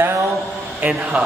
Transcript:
Down and hug.